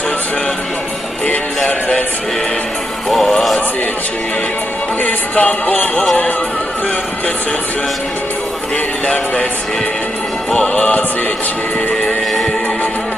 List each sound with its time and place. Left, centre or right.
3.1 s music: centre
5.0 s a man's voice: left
9.0 s music: left